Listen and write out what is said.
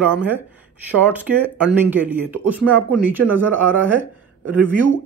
है शॉर्ट्स के अर्निंग के लिए। तो उसमें आपको नीचे नज़र आ रहा है रिव्यू।